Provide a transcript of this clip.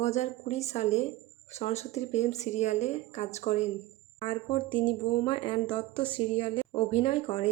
2020 সালে সরস্বতীর প্রেম সিরিয়ালে কাজ করেন। তারপর তিনি বৌমা অ্যান্ড দত্ত সিরিয়ালে অভিনয় করেন।